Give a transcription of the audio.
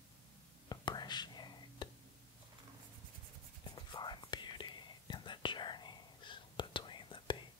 Appreciate and find beauty in the journeys between the peaks.